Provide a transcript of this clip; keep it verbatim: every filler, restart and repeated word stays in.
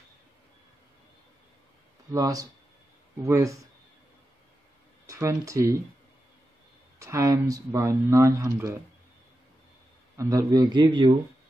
plus with twenty times by nine hundred, and that will give you